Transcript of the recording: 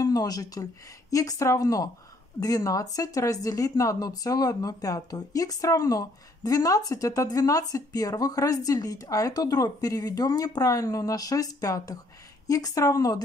Множитель. Х равно 12 разделить на 1,1 пятую. Х равно 12 это 12 первых разделить, а эту дробь переведем неправильную на 6 пятых. Х равно.